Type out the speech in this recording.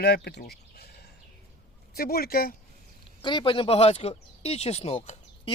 Петрушку. Цибулька, кріпа небагацько і чеснок.